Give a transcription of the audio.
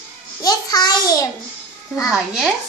Ես հայ եմ։ Դու հայ ես։